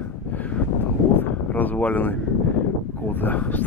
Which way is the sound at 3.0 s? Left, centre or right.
Left.